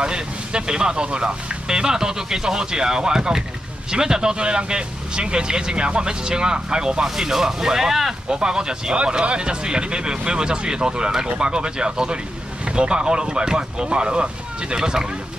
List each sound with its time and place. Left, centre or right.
0.0 s speech: right
8.3 s speech: right
14.8 s speech: right